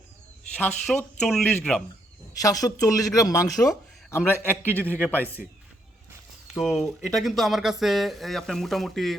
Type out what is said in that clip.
740 গ্রাম, 740 গ্রাম মাংস আমরা 1 কেজি থেকে পাইছি। তো এটা কিন্তু আমার কাছে এই আপনার মোটামুটি।